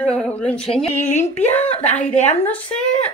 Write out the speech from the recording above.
Lo enseño. Limpia, aireándose.